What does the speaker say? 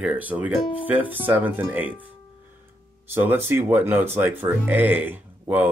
Here, so we got fifth, seventh, and eighth. So let's see what notes like for A. Well,